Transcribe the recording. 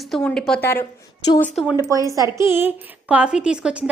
చూస్తూ ఉండిపోతారు. చూస్తూ ఉండిపోయేసరికి కాఫీ తీసుకొచ్చిన.